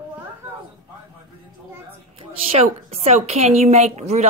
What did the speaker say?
So can you make Rudolph?